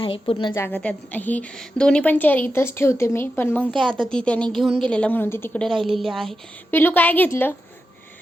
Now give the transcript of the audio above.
आहे पूर्ण जागा. त्यात ही दोन्ही पण चेअर इथंच ठेवते मी, पण मग काय आता ती त्याने घेऊन गेलेला म्हणून ती तिकडे राहिलेली आहे. पिलू, काय घेतलं?